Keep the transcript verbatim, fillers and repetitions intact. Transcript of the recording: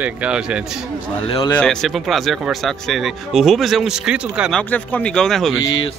Legal, gente. Valeu, Léo. É sempre um prazer conversar com vocês aí. O Rubens é um inscrito do canal que já ficou amigão, né, Rubens? Isso.